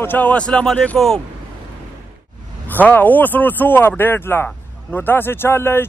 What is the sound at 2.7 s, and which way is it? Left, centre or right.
Speech, left.